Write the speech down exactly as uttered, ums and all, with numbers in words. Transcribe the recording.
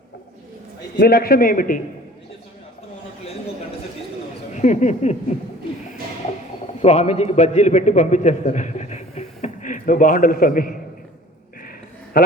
మీ లక్ష్యం ఏమిటి? స్వామీజీకి బజ్జీలు పెట్టి పంపించేస్తారు. నువ్వు బాగుండాలి స్వామి.